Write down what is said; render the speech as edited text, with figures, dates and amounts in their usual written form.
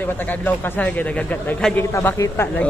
Matag adlaw kasal kay daghan kita makita lagi.